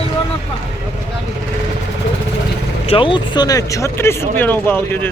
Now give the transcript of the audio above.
1436 રૂપિયાનો ભાવ થયો છે.